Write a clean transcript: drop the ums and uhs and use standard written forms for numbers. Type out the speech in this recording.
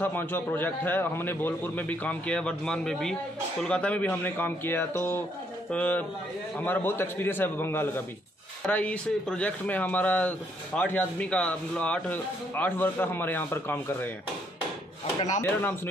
पांचवा प्रोजेक्ट है। हमने बोलपुर में भी काम किया है, वर्धमान में भी, कोलकाता में भी हमने काम किया है। तो हमारा बहुत एक्सपीरियंस है बंगाल का भी। हमारा इस प्रोजेक्ट में हमारा 8 आदमी का, मतलब 8 वर्कर हमारे यहाँ पर काम कर रहे हैं। आपका नाम? मेरा नाम सुनील।